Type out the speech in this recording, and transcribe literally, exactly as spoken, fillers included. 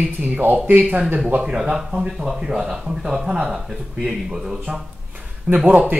이니까 업데이트 하는데 뭐가 필요하다? 컴퓨터가 필요하다. 컴퓨터가 편하다. 계속 그 얘기인 거죠. 그렇죠? 근데 뭘 업데이트?